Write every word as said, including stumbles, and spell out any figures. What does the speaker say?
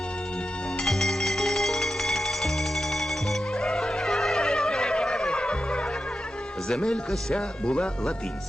Нет. Земелька ся була латинська.